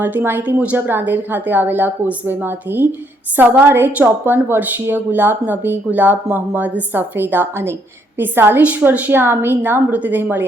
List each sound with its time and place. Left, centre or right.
0.0 s a woman's voice: right